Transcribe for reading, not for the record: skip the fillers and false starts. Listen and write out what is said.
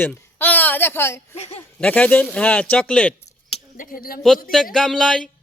দেখায়। দেখাই দেন। হ্যাঁ, চকলেট প্রত্যেক গামলায়।